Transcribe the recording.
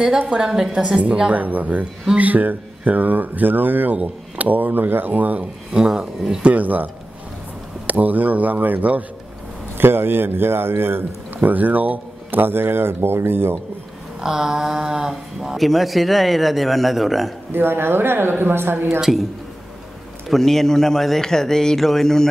Seda fueran rectas, se estiraban. Rectas, sí. Si en un yugo o una pieza los hilos están rectos, queda bien, queda bien. Pero si no, hace que haya polvillo. Ah, Lo que más era devanadora. ¿Devanadora era lo que más había? Sí. Ponían una madeja de hilo en una